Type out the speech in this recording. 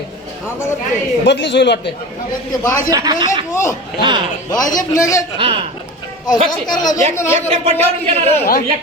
बदलीच होईल वाटतंय. ते भाजप नगच हो, भाजप नगच. अहो, सरकारला 2-2 हजार एकट्या पट्ट्यावर घेणार.